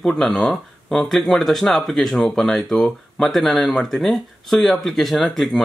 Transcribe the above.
ನಾನು ಕ್ಲಿಕ್ ಮಾಡಿದ ತಕ್ಷಣ ಅಪ್ಲಿಕೇಶನ್ ಓಪನ್ ಆಯಿತು. ಮತ್ತೆ ನಾನೇನು ಮಾಡ್ತೀನಿ, ಸೊ ಈ ಅಪ್ಲಿಕೇಶನ್ ಕ್ಲಿಕ್.